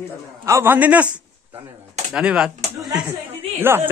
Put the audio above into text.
अब भनिदिनुहोस्। धन्यवाद। ल।